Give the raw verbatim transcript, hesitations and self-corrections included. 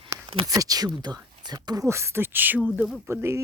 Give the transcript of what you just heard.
Ну, це чудо, це просто чудо, ви подивіться.